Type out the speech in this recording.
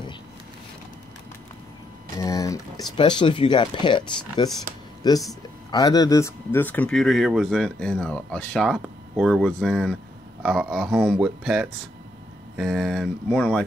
And especially if you got pets, this computer here was in a shop or it was in a home with pets, and more than likely.